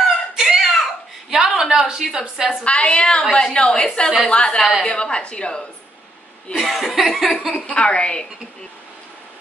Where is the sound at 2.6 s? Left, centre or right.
Left.